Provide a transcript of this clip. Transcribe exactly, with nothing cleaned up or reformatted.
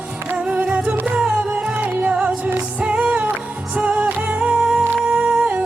아무나 좀 답을 알려주세요. So.